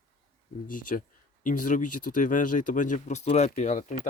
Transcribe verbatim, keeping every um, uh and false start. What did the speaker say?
Widzicie, im zrobicie tutaj wężej, to będzie po prostu lepiej, ale to i tak.